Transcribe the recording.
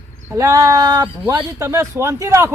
અલ્યા ભુવાજી, તમે શાંતિ રાખો.